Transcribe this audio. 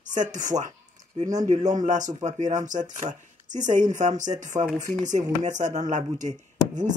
Sept fois. Le nom de l'homme là sur papier sept fois. Si c'est une femme, sept fois, vous finissez, vous mettez ça dans la bouteille. Vous